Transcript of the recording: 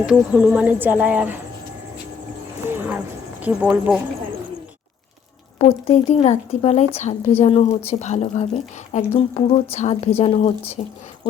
কিন্তু হনুমানের জ্বালায় আর আর কি বলবো। প্রত্যেক দিন রাত্রিবেলায় ছাদ ভেজানো হচ্ছে ভালোভাবে, একদম পুরো ছাদ ভেজানো হচ্ছে।